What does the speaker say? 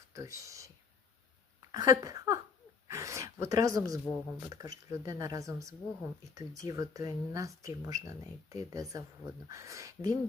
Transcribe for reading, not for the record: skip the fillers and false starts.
В душі. От разом з Богом, от кажуть, людина разом з Богом, і тоді от той настрій можна знайти де завгодно. Він.